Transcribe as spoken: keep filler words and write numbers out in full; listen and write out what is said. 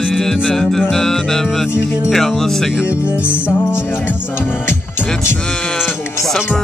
Here, I'm singing. It's uh, summer.